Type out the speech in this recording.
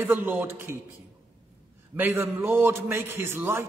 The Lord keep you. May the Lord make his light